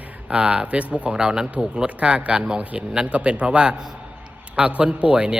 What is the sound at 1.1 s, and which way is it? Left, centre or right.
A man's voice, right.